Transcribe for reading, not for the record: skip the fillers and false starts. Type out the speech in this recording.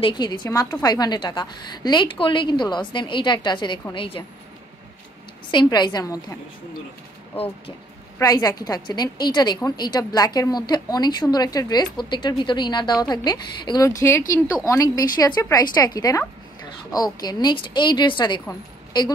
দেখিয়ে দিচ্ছি, মাত্র 500 টাকা। লেট করলেই কিন্তু লস। দেন এইটা একটা আছে দেখুন, এই যে সেম প্রাইসের মধ্যে। ওকে, প্রাইস একই থাকছে। দেন এইটা দেখুন, এইটা ব্ল্যাকের মধ্যে অনেক সুন্দর একটা ড্রেস, প্রত্যেকটার ভিতরে ইনার দেওয়া থাকবে। এগুলোর ঘের কিন্তু অনেক বেশি আছে, প্রাইসটা একই, তাই না? ওকে, নেক্সট এই ড্রেসটা দেখুন। এগুলো।